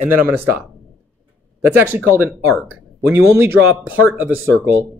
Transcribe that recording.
And then I'm going to stop. That's actually called an arc. When you only draw part of a circle,